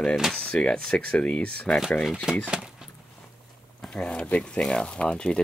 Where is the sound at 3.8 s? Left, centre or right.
Centre.